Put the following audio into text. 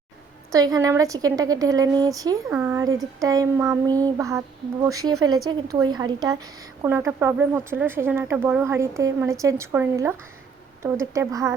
তো এখানে আমরা চিকেনটাকে ঢেলে নিয়েছি, আর এদিকটায় মামি ভাত বসিয়ে ফেলেছে, কিন্তু ওই হাঁড়িটা কোনো একটা প্রবলেম হচ্ছিলো, সেই জন্য একটা বড় হাঁড়িতে মানে চেঞ্জ করে নিল। তো ওদিকটায় ভাত।